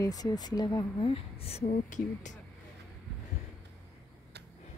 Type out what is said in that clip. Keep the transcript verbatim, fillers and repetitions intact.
ए सी वेसी लगा हुआ है, सो क्यूट।